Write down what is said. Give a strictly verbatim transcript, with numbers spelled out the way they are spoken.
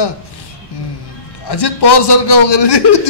अजित पवार सारखा वगैरे.